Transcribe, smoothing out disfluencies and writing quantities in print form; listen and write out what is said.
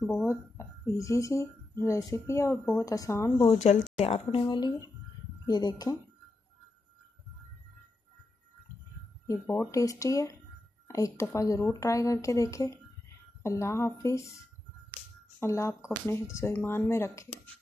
बहुत इजी सी रेसिपी है और बहुत आसान, बहुत जल्द तैयार होने वाली है। ये देखें, ये बहुत टेस्टी है। एक दफ़ा ज़रूर ट्राई करके देखें। अल्लाह हाफिज़। अल्लाह आपको अपने हिफ्ज़ ईमान में रखे।